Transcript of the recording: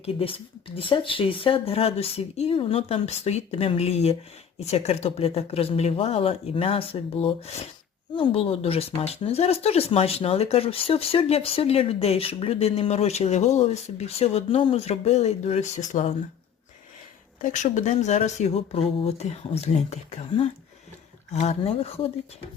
Десь 50-60 градусів, і воно там стоїть, тебе мліє. І ця картопля так розмлівала, і м'ясо було. Ну, було дуже смачно. І зараз теж смачно, але кажу, все для людей, щоб люди не морочили голови собі, все в одному зробили і дуже все славно. Так що будемо зараз його пробувати. Ось гляньте, яка вона гарне виходить.